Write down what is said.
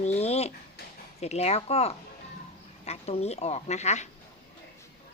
นี้ เสร็จแล้วก็ ตัดตรงนี้ออกนะคะ